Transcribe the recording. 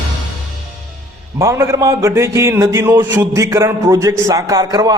ભાવનગરમાં ગઢેચી નદીનો શુદ્ધિકરણ પ્રોજેક્ટ સાકાર કરવા.